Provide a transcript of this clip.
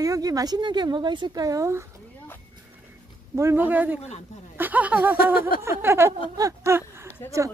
여기 맛있는 게 뭐가 있을까요? 뭘 먹어야 될까? 안 팔아요. 제가.